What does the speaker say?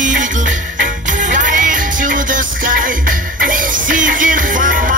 Eagle flying to the sky, seeking for.